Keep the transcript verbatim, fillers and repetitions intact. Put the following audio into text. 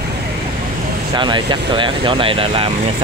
Sau này chắc có lẽ cái chỗ này là làm.